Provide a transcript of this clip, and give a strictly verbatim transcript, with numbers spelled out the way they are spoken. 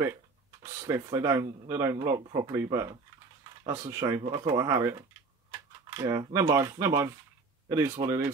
Bit stiff. They don't they don't lock properly, but that's a shame. I thought I had it. Yeah, never mind, never mind. It is what it is.